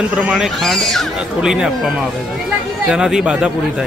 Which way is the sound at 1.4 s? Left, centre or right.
Centre.